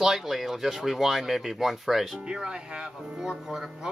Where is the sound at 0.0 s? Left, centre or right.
Centre.